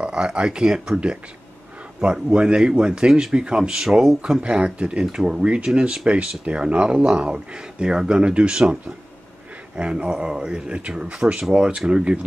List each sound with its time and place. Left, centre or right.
0.0 s a man's voice: centre
4.2 s a man's voice: centre